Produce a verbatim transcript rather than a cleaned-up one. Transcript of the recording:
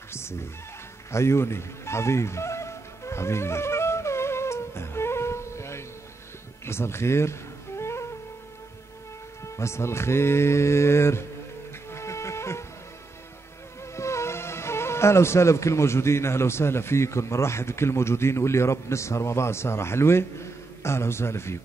ميرسي عيوني حبيبي حبيبي. مساء الخير، مساء الخير. أهلا وسهلا بكل موجودين، أهلا وسهلا فيكم، بنرحب بكل موجودين، وقول لي يا رب نسهر مع بعض سهره حلوة. أهلا وسهلا فيكم.